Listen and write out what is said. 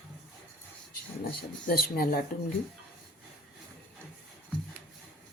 छान अशा दशम्या लाटून घेऊ.